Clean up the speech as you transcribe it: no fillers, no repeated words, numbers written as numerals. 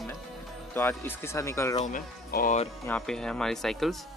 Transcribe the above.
तो आज इसके साथ निकल रहा हूँ मैं। और यहाँ पे है हमारी साइकिल्स।